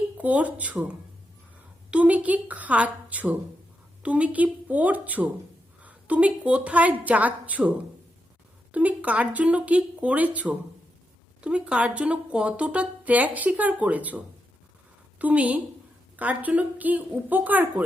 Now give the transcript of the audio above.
করছো? তুমি কি খাচ্ছ? তুমি কি পড়ছো? তুমি কোথায় যাচ্ছ? তুমি কার জন্য কি করেছো? তুমি কার জন্য কতটা ত্যাগ স্বীকার করেছো? তুমি কার জন্য কি উপকার করেছো?